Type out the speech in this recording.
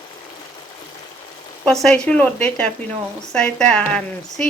บ่ใส่ชูรสเด้จ้ะพี่น้อง ใส่แต่อันซี